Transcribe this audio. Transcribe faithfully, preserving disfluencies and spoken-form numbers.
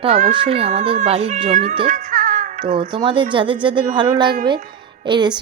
অবশ্যই আমাদের বাড়ির জমিতে। তো তোমাদের যাদের যাদের ভালো লাগবে এই রেসিপি।